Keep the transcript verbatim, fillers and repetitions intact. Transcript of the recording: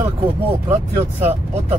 Velikog mog pratioca, otac.